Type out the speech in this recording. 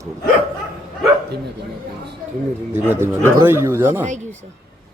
ધીમે ધીમે ધીમે ગભરાઈ ગયું છે ને. ગભરાઈ ગયું છે.